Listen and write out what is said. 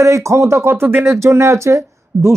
এই ক্ষমতা কতদিনের জন্য আছে?